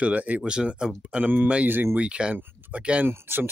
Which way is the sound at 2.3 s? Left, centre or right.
Right.